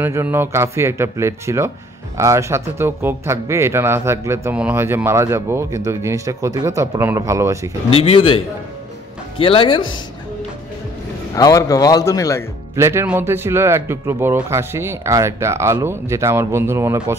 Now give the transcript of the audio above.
জন্য কাফি একটা প্লেট ছিল, আর সাথে তো কোক থাকবে, এটা না থাকলে তো মনে হয় যে মারা যাব, কিন্তু জিনিসটা ক্ষতিকর, তারপর আমরা ভালোবাসি খেতে। রিভিউ দে, কে লাগে? আবার ফালতু লাগে। প্লেটের মধ্যে ছিল এক টুকরো বড় খাসি আর একটা আলু, যেটা আমার বন্ধুর মনে।